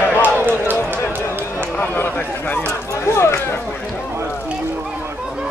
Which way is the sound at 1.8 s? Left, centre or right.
Left.